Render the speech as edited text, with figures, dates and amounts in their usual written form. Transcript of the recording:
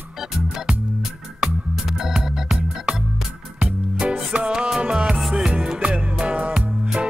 Some a say them a.